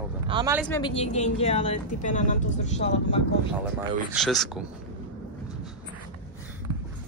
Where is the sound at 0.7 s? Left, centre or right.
Centre.